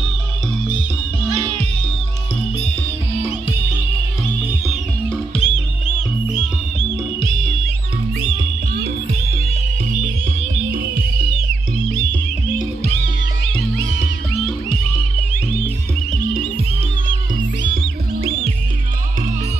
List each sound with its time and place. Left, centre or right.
1.3 s music: centre
4.6 s music: centre